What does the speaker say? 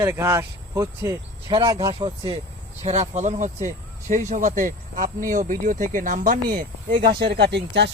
ঘাস হচ্ছে, সেরা ঘাস হচ্ছে, সেরা ফলন হচ্ছে। সেই সবাতে আপনিও ভিডিও থেকে নাম্বার নিয়ে এই ঘাসের কাটিং চাষ।